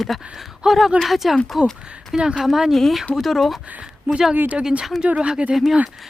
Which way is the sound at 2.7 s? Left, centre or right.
Centre.